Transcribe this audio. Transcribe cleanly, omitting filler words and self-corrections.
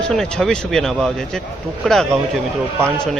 526 રૂપિયાના ભાવ છે. ટુકડા ઘઉં છે મિત્રો, 500.